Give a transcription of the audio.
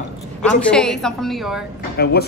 I'm Chase. I'm from New York. And what's